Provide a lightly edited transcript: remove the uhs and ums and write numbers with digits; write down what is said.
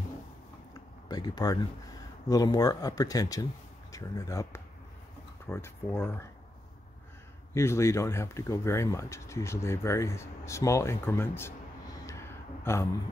Beg your pardon. A little more upper tension. Turn it up towards 4. Usually you don't have to go very much. It's usually very small increments.